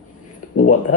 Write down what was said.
What the